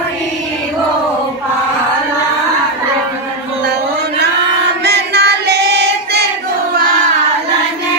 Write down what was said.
गोपाला नाम न लेते ग्वालन।